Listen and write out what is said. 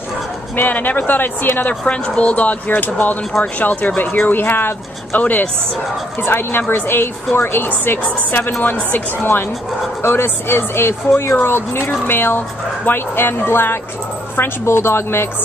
Man, I never thought I'd see another French Bulldog here at the Baldwin Park shelter, but here we have Otis. His ID number is A4867161. Otis is a 4-year-old neutered male, white and black French Bulldog mix.